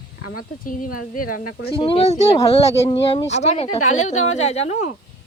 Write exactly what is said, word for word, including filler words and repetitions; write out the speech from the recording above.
আমার তো চিংড়ি মাছ দিয়ে রান্না করে চিংড়ি মাছ দিয়ে ভালো লাগে, নিরামিষ। আবার এটা ডালেও দেওয়া যায় জানো।